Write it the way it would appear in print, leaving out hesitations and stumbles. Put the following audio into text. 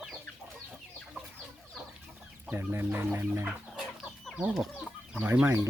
แล่นแล่นแล่นแล่นแล่น โอ้ ลอยมาอีก